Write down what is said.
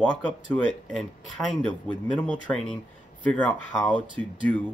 Walk up to it and kind of, with minimal training, figure out how to do